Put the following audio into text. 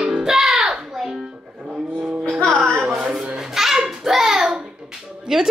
Boo! Wait. And boo! Give it to